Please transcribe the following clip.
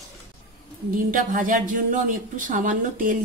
ডিমটা ভাজার জন্য আমি একটু সামান্য তেল।